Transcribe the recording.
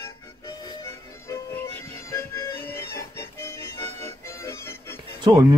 저.